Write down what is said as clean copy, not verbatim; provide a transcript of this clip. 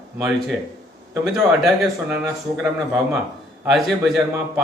મળી છે. તો મિત્રો, 18 કેરેટ સોનાના 100 ગ્રામના ભાવમાં આજે બજારમાં